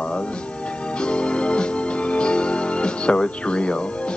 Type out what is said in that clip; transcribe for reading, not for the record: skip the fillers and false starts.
So it's real.